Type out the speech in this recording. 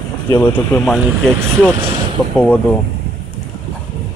Делаю такой маленький отчет по поводу.